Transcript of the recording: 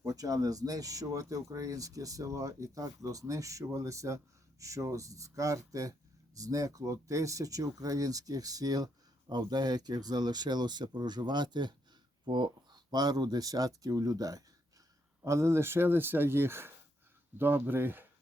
Почали знищувати українське село і так дознищувалися, що з карти зникло тисячі українських сіл, а в деяких залишилося проживати по пару десятків людей. Але лишилися їх добрі.